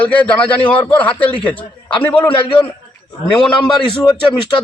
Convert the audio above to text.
কালকে জানাজানি হওয়ার পর হাতে লিখেছে। আপনি বলুন, একজন memo number issue হচ্ছে মিস্টার।